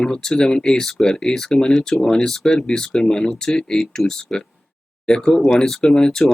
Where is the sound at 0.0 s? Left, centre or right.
Centre.